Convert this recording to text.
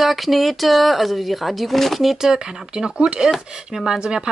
Knete, also die Radiergummiknete, keine Ahnung, ob die noch gut ist. Ich mir mal in so einem